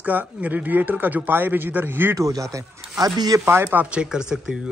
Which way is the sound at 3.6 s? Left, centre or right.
Right.